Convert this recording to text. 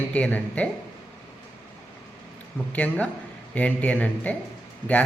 ఏంటి అని అంటే, ముఖ్యంగా ఏంటి అని అంటే.